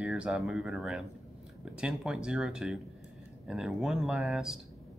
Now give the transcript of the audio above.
Here as I move it around. But 10.02, and then one last